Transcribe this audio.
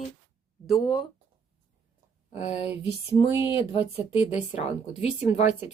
До 8:20 десь ранку. 8:20.